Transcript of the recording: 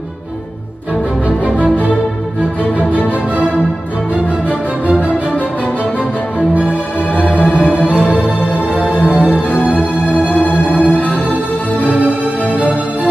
(no speech)